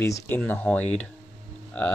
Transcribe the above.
Is in the hide.